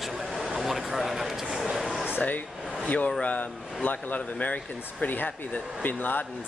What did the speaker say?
On what occurred on that particular day. So you're, like a lot of Americans, pretty happy that bin Laden